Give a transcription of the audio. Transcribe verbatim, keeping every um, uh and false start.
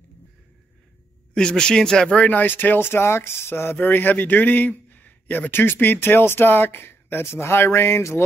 These machines have very nice tailstocks, uh, very heavy duty. You have a two-speed tailstock, that's in the high range. The low